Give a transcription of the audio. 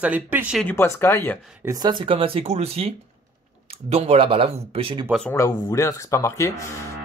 Aller pêcher du poiscaille. Et ça, c'est quand même assez cool aussi. Donc voilà, bah là, vous pêchez du poisson là où vous voulez, hein, parce que c'est pas marqué.